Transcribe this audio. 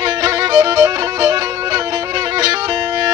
(no speech)